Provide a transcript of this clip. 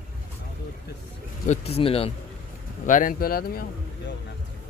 30 million. Variant bo'ladimi yo'q? Yo'q, naqd.